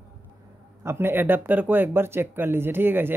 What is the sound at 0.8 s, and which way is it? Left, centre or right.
A man's voice, right.